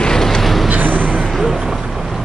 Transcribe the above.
(no speech)